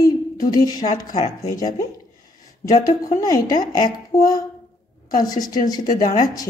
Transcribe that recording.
দুধের স্বাদ খারাপ হয়ে যাবে। যতক্ষণ না এটা এক পোয়া কনসিস্টেন্সিতে দাঁড়াচ্ছে।